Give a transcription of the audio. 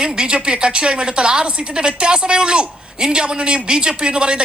BJP കക്ഷിയായും എടുത്താൽ 6 സീറ്റിന്റെ വ്യത്യാസമേ ഉള്ളൂ. ഇന്ത്യ മുന്നണിയും BJP എന്ന് പറയുന്ന.